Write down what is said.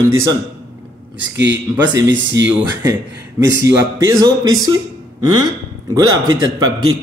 Desann. Paske m panse mesye yo ap peze w plis wi. Gwo la petèt pap gen.